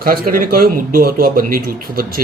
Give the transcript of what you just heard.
ખાસ કરીને કયો મુદ્દો હતો આ બંને જૂથ વચ્ચે?